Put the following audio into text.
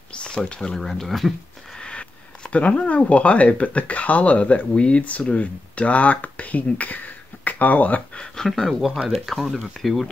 So totally random. But I don't know why, but the colour, that weird sort of dark pink colour, I don't know why that kind of appealed.